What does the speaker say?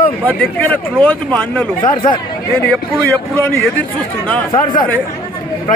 మా దగ్గర క్లోజ్ మా అన్నలు. సార్ సార్ నేను ఎప్పుడు ఎప్పుడు అని ఎదురు చూస్తున్నా. Sir sir.